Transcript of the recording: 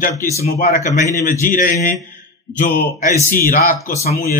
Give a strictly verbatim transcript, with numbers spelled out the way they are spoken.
जबकि इस मुबारक महीने में जी रहे हैं, जो ऐसी रात को समूह।